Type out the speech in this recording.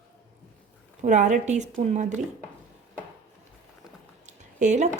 ஒரு அரை டீஸ்பூன் மாதிரி. ஏலக்காய்.